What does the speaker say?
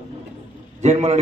జన్మల.